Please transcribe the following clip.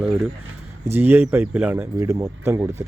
ഒരു GI പൈപ്പിലാണ് വീട് മൊത്തം കൊടുത്തിട്ടുള്ളത്.